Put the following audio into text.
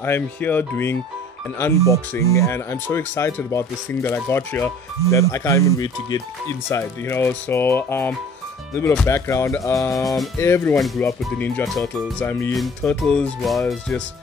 I'm here doing an unboxing and I'm so excited about this thing that I got here that I can't even wait to get inside, you know. So a little bit of background, everyone grew up with the Ninja Turtles. I mean, Turtles was just